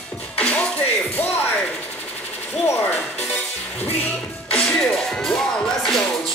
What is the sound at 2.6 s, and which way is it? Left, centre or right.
Music, left.